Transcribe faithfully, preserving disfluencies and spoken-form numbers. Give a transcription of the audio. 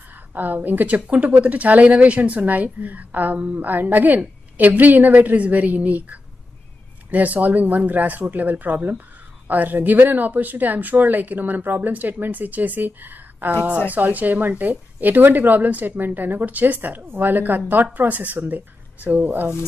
ఇంకా చెప్పుకుంటూ పోతుంటే చాలా ఇన్నోవేషన్స్ ఉన్నాయి. And again, every innovator is very unique. They are solving one grass root level problem, or given an opportunity, I'm sure, like you know మనం problem statements ఇచ్చేసి solve చేయమంటే ఎటువంటి problem statement అయినా కూడా చేస్తారు. వాళ్ళకి ఆ థాట్ ప్రాసెస్ ఉంది. సో.